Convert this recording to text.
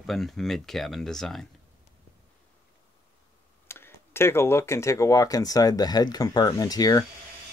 Open mid-cabin design. Take a look and take a walk inside the head compartment here.